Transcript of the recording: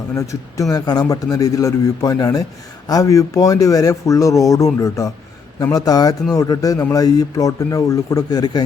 അങ്ങനെ ചുറ്റും ഇങ്ങനെ കാണാൻ പറ്റുന്ന രീതിയിലുള്ള ഒരു വ്യൂ പോയിന്റാണ്. ആ വ്യൂ പോയിന്റ് വരെ ഫുള്ള് റോഡും ഉണ്ട് കേട്ടോ. നമ്മളെ താഴത്തുനിന്ന് തൊട്ടിട്ട് നമ്മളെ ഈ പ്ലോട്ടിന്റെ ഉള്ളിൽ കൂടെ കയറി.